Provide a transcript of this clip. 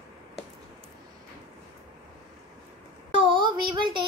So we will take